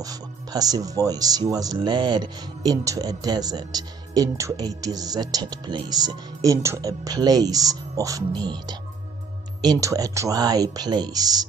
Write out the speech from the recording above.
Passive voice. He was led into a desert, into a deserted place, into a place of need, into a dry place.